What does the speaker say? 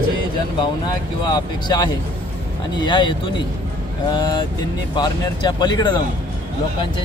जनभावना किंवा अपेक्षा आहे आणि या हेतूने त्यांनी पारनेरच्या पलीकडे जाऊन लोकांच्या.